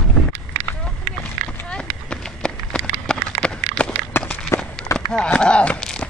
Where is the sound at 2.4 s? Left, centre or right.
Centre.